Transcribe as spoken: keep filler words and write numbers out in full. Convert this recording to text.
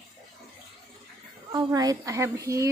Alright, I have here.